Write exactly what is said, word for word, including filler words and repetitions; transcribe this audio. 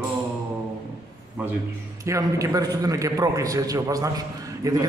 μαζί τους. Είχαμε πει και πέρυσι ότι είναι και πρόκληση έτσι ο ΠΑΣ Νάξου, γιατί